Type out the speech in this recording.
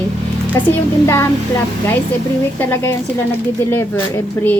Kasi yung Tindahan Club, guys, every week talaga yan sila nagde-deliver. Every